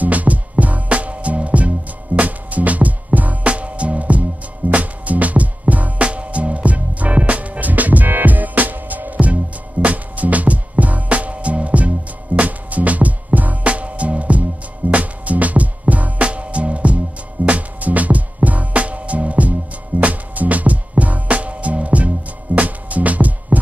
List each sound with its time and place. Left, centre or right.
0.0 s music: right